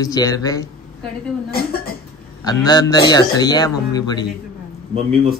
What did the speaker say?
Chair पे। अंदर अंदर ही हंस रही है मम्मी बड़ी। मम्मी।